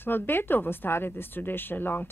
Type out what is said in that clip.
Well, Beethoven started this tradition a long